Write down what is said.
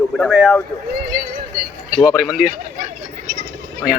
તમે આવજો. રૂવાપરી મંદિર અહીંયા.